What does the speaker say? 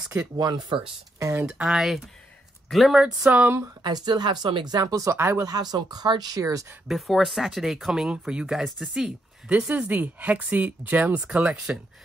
Kit one first. And I glimmered some. I still have some examples, so I will have some card shares before Saturday coming for you guys to see. This is the Hexi Gems collection.